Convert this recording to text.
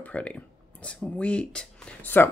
Pretty. Some wheat. So